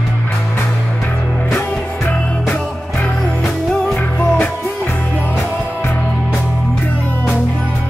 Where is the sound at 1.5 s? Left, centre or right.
Left.